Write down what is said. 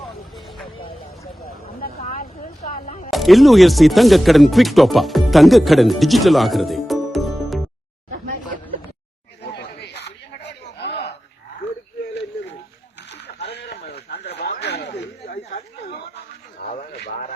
LOLC தங்கக்கடன் quick top up. தங்கக்கடன் digital ஆகிறது.